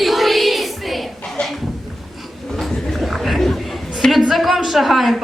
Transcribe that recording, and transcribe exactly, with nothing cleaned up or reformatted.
С рюкзаком шагаем.